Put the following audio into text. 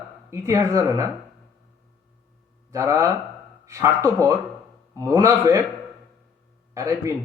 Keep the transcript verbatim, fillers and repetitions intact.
ইতিহাস জানে না, যারা স্বার্থপর, মুনাফেক, এরাই বিএনপি।